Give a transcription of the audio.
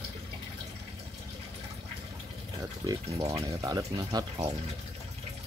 Hết biết con bò này cái tạ đít nó hết hồn.